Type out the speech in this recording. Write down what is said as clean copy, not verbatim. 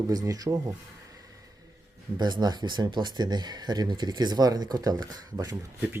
Без нічого. Без нахилів, самі пластини рівненькі, такий зварений котелик. Бачимо, тут.